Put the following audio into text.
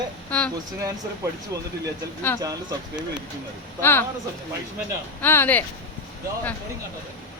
Question answer പഠിച്ചു വന്നിട്ടില്ല വെച്ചാൽ ഈ ചാനൽ സബ്സ്ക്രൈബ് ചെയ്തിരിക്കുന്നത്. ആ, അതെ.